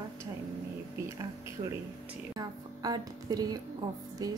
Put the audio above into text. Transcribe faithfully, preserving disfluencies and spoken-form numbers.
I may be accurate. I have added three of these.